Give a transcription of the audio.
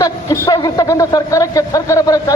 ಕಿತ್ತೋಗಿರ್ತಕ್ಕಂಥ ಸರ್ಕಾರ ಕೆಟ್ಟ ಸರ್ಕಾರ ಬರಕ್ಕೆ.